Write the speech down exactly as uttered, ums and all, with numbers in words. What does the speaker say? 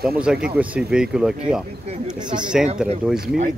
Estamos aqui com esse veículo aqui, ó, esse Sentra dois mil e